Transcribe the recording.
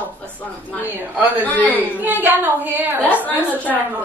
or something. Like, yeah, on the G. He ain't got no hair. That's unattractive.